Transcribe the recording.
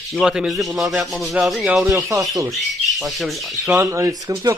Yuva temizliği bunları da yapmamız lazım. Yavru yoksa hasta olur. Başka bir, şu an hani sıkıntı yok.